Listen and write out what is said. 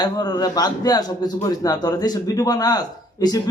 বাদ দেয়া সবকিছু করিস না, তোরা যেসব ভিডিও বানাস এইসব।